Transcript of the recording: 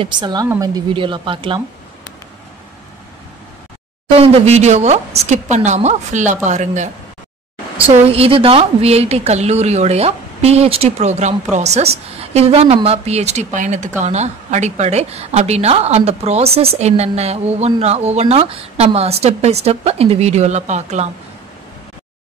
Steps எல்லாம் நம்ம இந்த வீடியோவில் பார்க்கலாம். ஸோ இந்த வீடியோவை ஸ்கிப் பண்ணாமல் ஃபுல்லாக பாருங்கள். ஸோ இதுதான் விஐடி கல்லூரியோடைய PhD program process. இதுதான் நம்ம பிஹெச்டி பயணத்துக்கான அடிப்படை. அப்படின்னா அந்த ப்ராசஸ் என்னென்ன ஒவ்வொன்றா நம்ம step by step இந்த வீடியோவில் பார்க்கலாம்.